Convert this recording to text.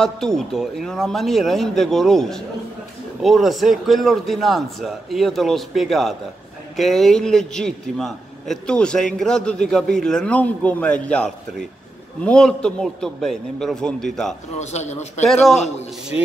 Battuto in una maniera indecorosa. Ora, se quell'ordinanza, io te l'ho spiegata, che è illegittima e tu sei in grado di capirla non come gli altri, molto molto bene in profondità. Però lo sai che non spetta a noi. Sì.